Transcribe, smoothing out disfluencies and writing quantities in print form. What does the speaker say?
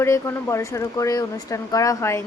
কোনো বড়সড় করে অনুষ্ঠান করা হয়নি।